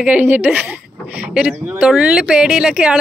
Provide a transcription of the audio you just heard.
കഴിഞ്ഞിട്ട് ഒരു തുള്ളി പേടിയിലൊക്കെയാണ്.